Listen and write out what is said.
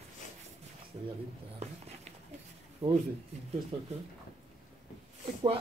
Seria all'interno. Così, in questo caso. E qua.